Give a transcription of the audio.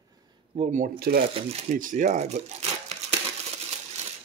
A little more to that than meets the eye, but.